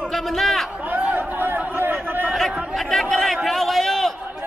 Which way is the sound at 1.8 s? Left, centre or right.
Right.